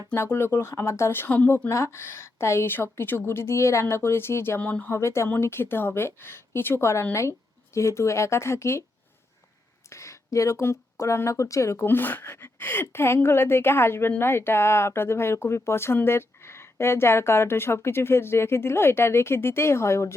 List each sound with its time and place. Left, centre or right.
0.1 s speech: left
4.6 s speech: centre
4.9 s speech: left
9.9 s speech: left